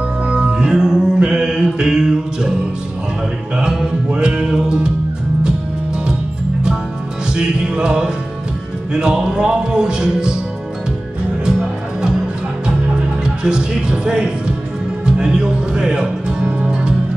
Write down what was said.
You may feel just like that whale, seeking love in all the wrong oceans. Just keep the faith and you'll prevail.